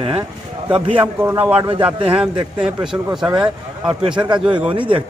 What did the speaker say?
हैं, तब भी हम कोरोना वार्ड में जाते हैं, हम देखते हैं पेशेंट को सब है और पेशेंट का जो एगोनी देखते।